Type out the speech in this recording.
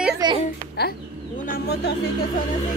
Dice. ¿Ah? Una moto así que son así.